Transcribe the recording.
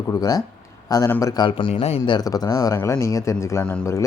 கொடுக்குறேன். அந்த நம்பருக்கு கால் பண்ணிங்கன்னா இந்த இடத்த பற்றின விவரங்களை நீங்கள் தெரிஞ்சுக்கலாம் நண்பர்களே.